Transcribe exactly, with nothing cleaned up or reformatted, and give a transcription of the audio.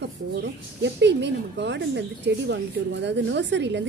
போகிறோம். எப்பயுமே நம்ம கார்டன்லேருந்து செடி வாங்கிட்டு வருவோம். அதாவது நர்சரியிலேருந்து.